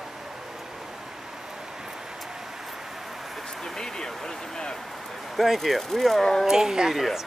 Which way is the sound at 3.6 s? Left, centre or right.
Centre.